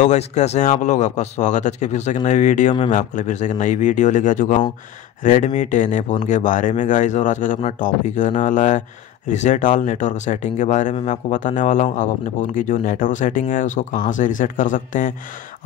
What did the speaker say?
तो गाइस कैसे हैं आप लोग, आपका स्वागत है आज के फिर से एक नई वीडियो में। मैं आपके लिए फिर से एक नई वीडियो लेकर आ चुका हूँ Redmi 10A phone के बारे में गाइस। और आज का जो अपना टॉपिक होने वाला है reset all network setting के बारे में मैं आपको बताने वाला हूँ। आप अपने फ़ोन की जो नेटवर्क सेटिंग है उसको कहाँ से रीसेट कर सकते हैं।